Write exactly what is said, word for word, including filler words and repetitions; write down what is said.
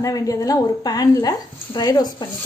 பண்ண வேண்டியதெல்லாம் ஒரு பேனில் ட்ரை ரோஸ்ட் பண்ணிக்கலாம்.